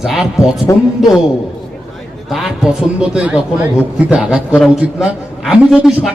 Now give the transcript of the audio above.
যার পছন্দ তার পছন্দতে কখনো ভক্তিতে আঘাত করা উচিত না। আমি যদি।